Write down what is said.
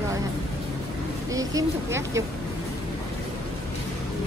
Rồi đi kiếm thùng rác dục.